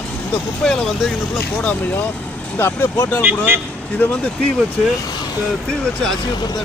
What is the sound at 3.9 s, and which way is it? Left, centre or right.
Speech, left.